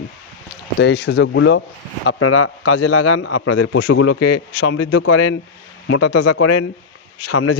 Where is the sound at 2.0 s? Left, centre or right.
Left.